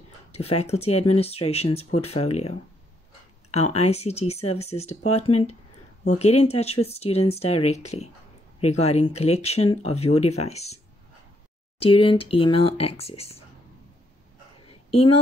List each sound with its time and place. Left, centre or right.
0.3 s speech: left
3.7 s speech: left
11.8 s speech: left
14.7 s a sound: left